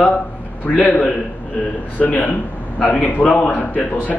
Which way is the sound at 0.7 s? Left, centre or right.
Left.